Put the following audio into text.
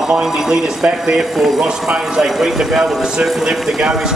Behind the leaders back there for Ross Payne as they greet the bell with a circle left to go. He's